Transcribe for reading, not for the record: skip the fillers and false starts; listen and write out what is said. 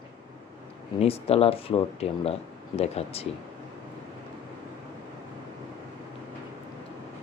নিচতলার ফ্লোরটি আমরা দেখাচ্ছি।